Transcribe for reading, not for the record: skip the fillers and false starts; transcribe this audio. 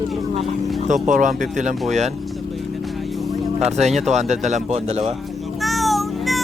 2 for 150 lang po yan. Para sa inyo, 200 na lang po ang dalawa.